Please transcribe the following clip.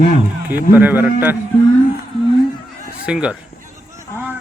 கீப்பரே விரட்ட சிங்கர்.